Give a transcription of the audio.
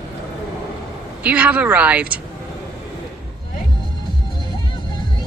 You have arrived.